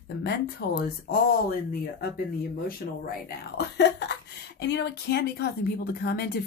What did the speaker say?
The mental is all up in the emotional right now. And you know, it can be causing people to come into